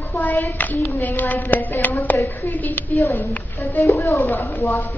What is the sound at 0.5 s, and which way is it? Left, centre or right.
A woman's voice, left.